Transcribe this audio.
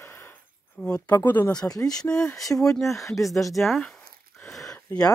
Вот, погода у нас отличная сегодня, без дождя. Я